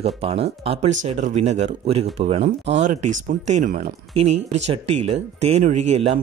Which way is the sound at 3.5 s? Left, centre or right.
Right.